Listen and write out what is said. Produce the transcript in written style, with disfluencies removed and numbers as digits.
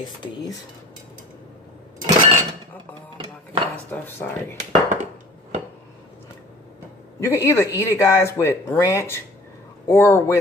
These. Uh-oh, I'm knocking down stuff, sorry. You can either eat it, guys, with ranch or with